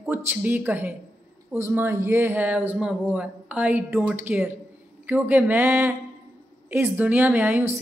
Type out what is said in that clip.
कुछ भी कहें, उज़्मा ये है, उज़्मा वो है, I don't care, क्योंकि मैं इस दुनिया में आई हूँ।